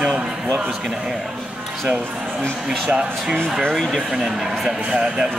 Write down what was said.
Know what was going to air. So we shot two very different endings that would.